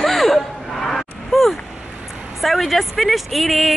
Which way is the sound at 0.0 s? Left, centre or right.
Centre.